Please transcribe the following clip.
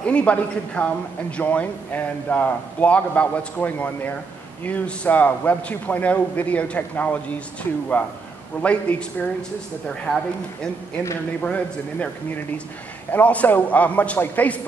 Anybody could come and join and blog about what's going on there, use Web 2.0 video technologies to relate the experiences that they're having in their neighborhoods and in their communities. And also, much like Facebook,